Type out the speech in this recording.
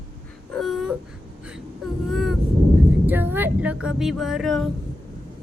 Jahatlah kapibara.